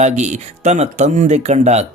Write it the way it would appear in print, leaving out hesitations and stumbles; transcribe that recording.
ತನ್ನ ತಂದೆ ಕಂಡ.